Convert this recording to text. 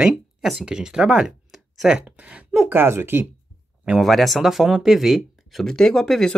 Bem? É assim que a gente trabalha, certo? No caso aqui, é uma variação da fórmula PV sobre T igual a PV sobre